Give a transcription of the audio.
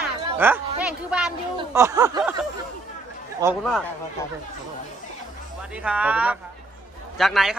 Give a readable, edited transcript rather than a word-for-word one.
ฮะ แพงคือบ้านอยู่ ขอบคุณมาก สวัสดีครับ จากไหน